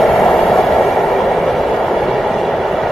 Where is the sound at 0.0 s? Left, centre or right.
Centre.